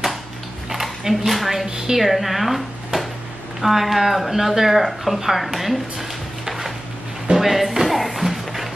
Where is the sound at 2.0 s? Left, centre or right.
Centre.